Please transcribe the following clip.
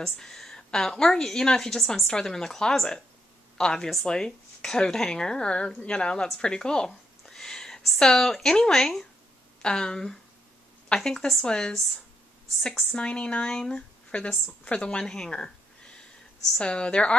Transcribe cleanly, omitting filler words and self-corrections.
Or, you know, if you just want to store them in the closet, obviously, coat hanger, or, you know, that's pretty cool. So anyway, I think this was $6.99 for the one hanger. So there are